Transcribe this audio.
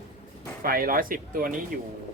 ไฟ 110 ตัวนี้อยู่